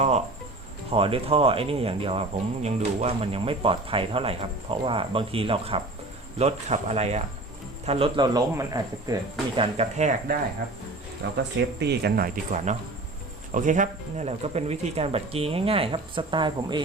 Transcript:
ก็ ห่อด้วยท่อไอ้นี่อย่างเดียวอะผมยังดูว่ามันยังไม่ปลอดภัยเท่าไหร่ครับ เพราะว่าบางทีเราขับรถขับอะไรอะ ถ้ารถเราล้มมันอาจจะเกิดมีการกระแทกได้ครับ เราก็ safety กันหน่อยดีกว่าเนาะ โอเคครับนี่แหละก็เป็นวิธีการบัดกรีง่ายๆครับสไตล์ผมเอง